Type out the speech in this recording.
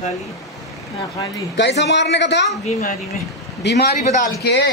खाली। कैसा मारने का था? बीमारी में। बीमारी पे डाल के।